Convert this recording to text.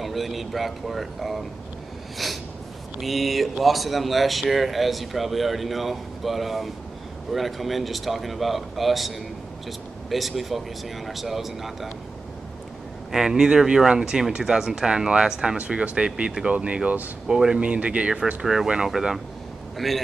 Don't really need Brockport. We lost to them last year, as you probably already know, but we're going to come in just talking about us and just basically focusing on ourselves and not them. And neither of you were on the team in 2010, the last time Oswego State beat the Golden Eagles. What would it mean to get your first career win over them? I mean,